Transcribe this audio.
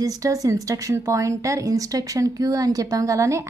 Registers, instruction pointer, instruction queue అని చెప్పాం కదా, అలానే.